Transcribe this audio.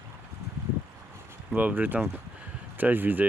Bobry tam też widzę.